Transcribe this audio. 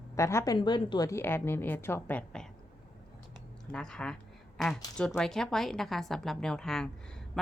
แต่ถ้าเป็นเบิ้ลตัวที่แอดเน้นแอดชอบ 88 นะคะ อ่ะ จดไว้แคปไว้นะคะสำหรับแนวทาง